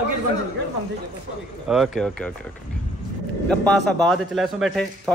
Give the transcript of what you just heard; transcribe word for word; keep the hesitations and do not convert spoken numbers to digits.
Okay okay okay okay. गप्पा सा बाद च लैसों बैठे।